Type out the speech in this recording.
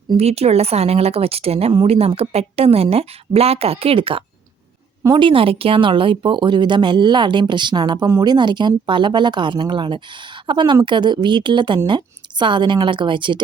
വീട്ടിലുള്ള സാധനങ്ങളൊക്കെ വെച്ചിട്ട് തന്നെ മുടി നമുക്ക് പെട്ടെന്ന് തന്നെ ബ്ലാക്ക് ആക്കി എടുക്കാം. മുടി നരയ്ക്കുക എന്നുള്ളത് ഇപ്പോൾ ഒരുവിധം എല്ലാവരുടെയും പ്രശ്നമാണ്. അപ്പോൾ മുടി നരയ്ക്കാൻ പല പല കാരണങ്ങളാണ്. അപ്പോൾ നമുക്കത് വീട്ടിൽ തന്നെ സാധനങ്ങളൊക്കെ വെച്ചിട്ട്.